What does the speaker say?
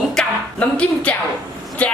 กับน้ำจิ้มแจ่ว